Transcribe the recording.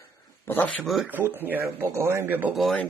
Bo zawsze były kłótnie, bo gołębie, bo gołębie.